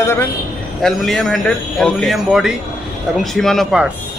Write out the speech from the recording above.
যাবেন aluminium handle, aluminium body এবং শিমানো parts.